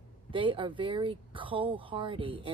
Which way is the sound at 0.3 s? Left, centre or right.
Centre.